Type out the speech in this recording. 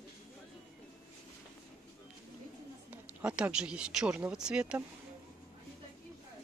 А также есть черного цвета.